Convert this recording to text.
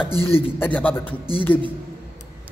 E-levy ɛde aba bɛto e-levy.